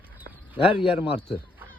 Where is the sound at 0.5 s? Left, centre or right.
Centre.